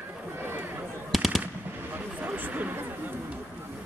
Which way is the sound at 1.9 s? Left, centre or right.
Right.